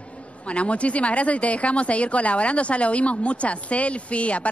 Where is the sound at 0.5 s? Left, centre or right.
Left.